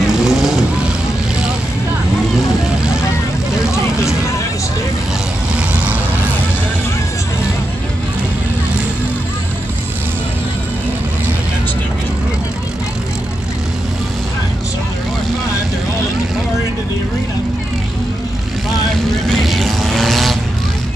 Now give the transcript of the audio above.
13 does not have a stick. 13 is still running. Looks like that stick is broken. All right, so there are 5. They're all at the far end of the arena. 5 remaining.